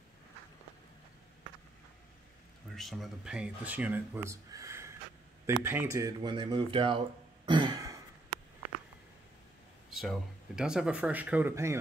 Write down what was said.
There's some of the paint. This unit was, they painted when they moved out. So it does have a fresh coat of paint.